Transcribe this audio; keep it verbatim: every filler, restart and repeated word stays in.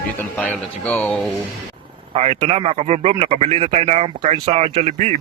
Dito na tayo, let's go. Ah, ito na mga kabrum, nakabili na tayo ng pagkain sa Jollibee.